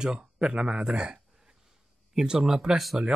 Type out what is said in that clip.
Per la madre. Il giorno appresso alle